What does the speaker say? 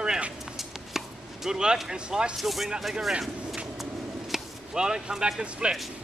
Around. Good work, and slice, still bring that leg around. Well done, come back and split.